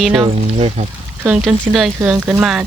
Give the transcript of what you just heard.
เนาะ เครื่องเลยครับ เครื่องจนสิเลยเครื่องขึ้นมา